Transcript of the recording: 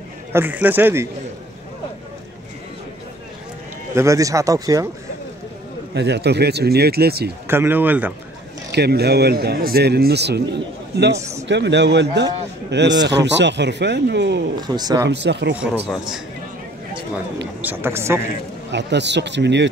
هاد الثلاثة هادي دابا هادي شحال عطاوك فيها؟ هادي عطاو فيها 38. كاملة والده؟ كاملها والده، داير النص. لا كاملها والده، غير خمسة خرفان وخمسة خروفات. تبارك الله. واش عطاك السوق؟ عطات السوق.